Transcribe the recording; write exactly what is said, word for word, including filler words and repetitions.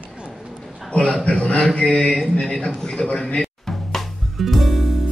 Hola, perdonad que me meta un poquito por en medio.